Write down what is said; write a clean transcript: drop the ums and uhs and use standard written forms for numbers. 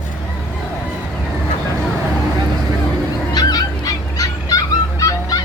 (no speech)